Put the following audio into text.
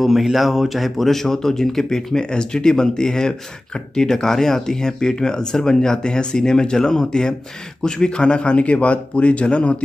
महिला हो चाहे पुरुष हो, तो जिनके पेट में एसिडिटी बनती है, खट्टी डकारें आती हैं, पेट में अल्सर बन जाते हैं, सीने में जलन होती है, कुछ भी खाना खाने के बाद पूरी जलन होती।